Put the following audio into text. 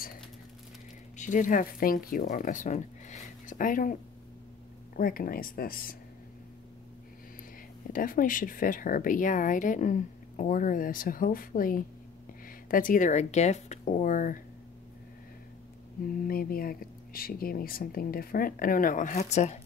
She did have thank you on this one, because I don't recognize this. It definitely should fit her, but yeah, I didn't order this, so hopefully that's either a gift or maybe she gave me something different. I don't know. I'll have to.